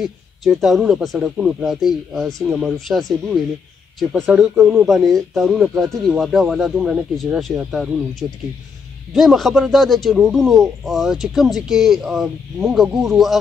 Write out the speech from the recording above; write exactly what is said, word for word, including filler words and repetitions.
چې تارونه په سړکونو پراته دي، څنګه معروف شاه صاحب وویلې چې په سړکونو باندې تارونه پراته دي، واپډا والا دومره نه کوي چې راشي تارونه اوچت کړي. دویمه خبره دا ده چې روډونو چې کوم ځای کې مونږ ګورو.